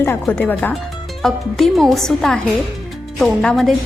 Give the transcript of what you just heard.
दाखवते बघा, अगदी मऊसूत आहे, तोंडामध्ये.